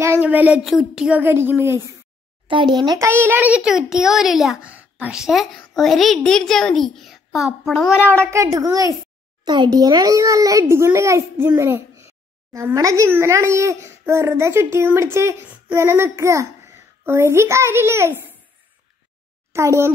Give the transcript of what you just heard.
വലിയ ചുറ്റികൊക്കെ ഇരിക്കുന്നു ഗൈസ്. തടിയന്റെ കയ്യിലാണെങ്കിൽ ചുറ്റിക പോലുമില്ല, പക്ഷെ ഒരു ഇടി ഇടിച്ചാൽ മതി, പപ്പടം പോലെ അവിടെ എടുക്കും ഗൈസ്. തടിയനാണെങ്കിൽ നല്ല ഇടിക്കുന്നുണ്ട് ഗൈസ് ജിമ്മനെ. നമ്മുടെ ജിമ്മനാണെങ്കിൽ വെറുതെ ചുറ്റിയും പിടിച്ച് ഇങ്ങനെ നിൽക്കുക, ഒരു കാര്യമില്ല ഗൈസ്. തടിയന്റെ.